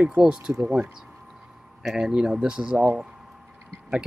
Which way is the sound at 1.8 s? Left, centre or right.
Centre.